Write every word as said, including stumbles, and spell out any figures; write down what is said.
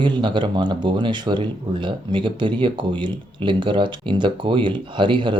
கோயில் நகரமான புவனேஸ்வரில் உள்ள மிகப்பெரிய கோயில் லிங்கராஜ். இந்த கோயில் ஹரிஹர.